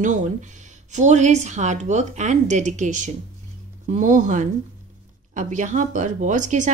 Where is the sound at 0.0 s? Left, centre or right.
Right.